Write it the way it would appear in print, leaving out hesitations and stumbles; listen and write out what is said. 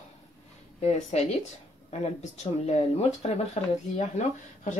ساليت، أنا لبستهم ال moule، تقريبا خرجت ليا هنا خرجت.